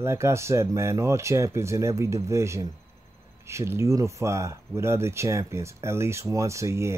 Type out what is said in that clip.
Like I said, man, all champions in every division should unify with other champions at least once a year.